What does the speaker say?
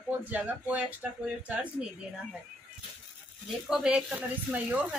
पहुंच जाएगा, कोई extra courier charge नहीं देना है। देखो भाई, एक कलर इसमें यो है।